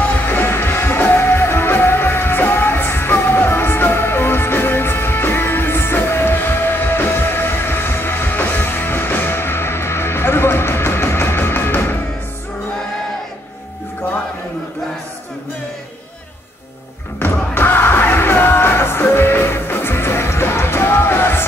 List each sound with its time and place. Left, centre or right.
0.1 s music: left
17.2 s music: left